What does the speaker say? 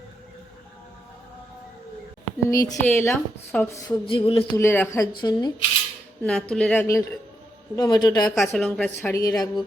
নিচে এলাম সব সবজিগুলো তুলে রাখার জন্যে, না তুলে রাখলে টমেটোটা কাঁচা লঙ্কা ছাড়িয়ে রাখবো।